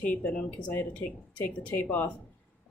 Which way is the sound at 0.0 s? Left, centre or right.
Left.